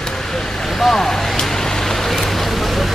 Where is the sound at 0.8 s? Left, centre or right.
Centre.